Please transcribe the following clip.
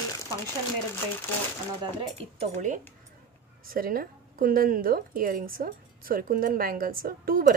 Function ವೇರ್ಗೆ ಬೇಕು ಅನ್ನೋದಾದರೆ ಇದು ತೊಗೊಳ್ಳಿ, ಸರಿನಾ? ಕುಂದನ್ದು ಇಯರಿಂಗ್ಸು, ಸಾರಿ, ಕುಂದನ್ ಬ್ಯಾಂಗಲ್ಸು 2 ಬರುತ್ತೆ.